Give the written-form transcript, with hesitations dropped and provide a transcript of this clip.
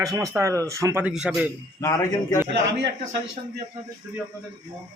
সংস্থার সম্পাদক হিসাবে। না, আরেকজন কি? তাহলে আমি একটা সাজেশন দিই আপনাদের, যদি আপনাদের।